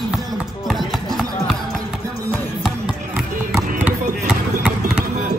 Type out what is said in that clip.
4, 5, 6, 7, 8.